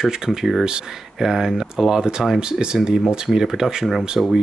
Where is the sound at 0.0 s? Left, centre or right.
Centre.